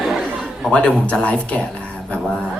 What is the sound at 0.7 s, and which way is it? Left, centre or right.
Speech, left.